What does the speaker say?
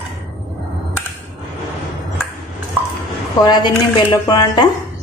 ଖରାଦିନେ ବେଲପଣାଟା।